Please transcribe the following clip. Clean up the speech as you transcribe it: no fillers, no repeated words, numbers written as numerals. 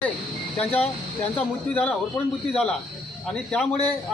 त्यांचा मृत्यू झाला, होरपळून मृत्यू झाला आणि त्यामुळे.